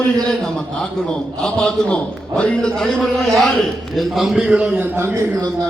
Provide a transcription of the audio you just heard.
நம்ம காக்கணும், காப்பாற்றணும். வருகின்ற தலைமுறைகள் யாரு? என் தம்பிகளும் என் தங்கைகளும் தான்.